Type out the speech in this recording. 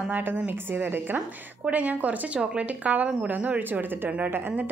നന്നായിട്ടൊന്ന് മിക്സ് ചെയ്തെടുക്കണം. കൂടെ ഞാൻ കുറച്ച് ചോക്ലേറ്റ് കളറും കൂടെ ഒന്ന് ഒഴിച്ചു കൊടുത്തിട്ടുണ്ട് കേട്ടോ. എന്നിട്ട്